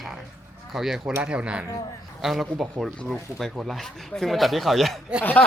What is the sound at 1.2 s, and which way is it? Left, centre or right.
Speech, centre.